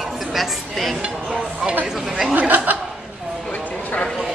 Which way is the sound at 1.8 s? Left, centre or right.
Centre.